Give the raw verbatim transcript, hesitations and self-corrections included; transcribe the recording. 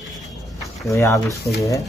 कि भाई आप इसको जो है।